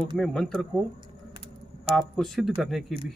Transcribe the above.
में मंत्र को आपको सिद्ध करने की भी।